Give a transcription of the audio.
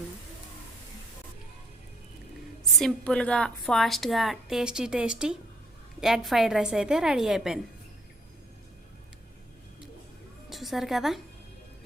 సింపుల్గా, ఫాస్ట్గా, tasty tasty egg fried rice అయితే రెడీ అయిపోయింది. చూసారు కదా.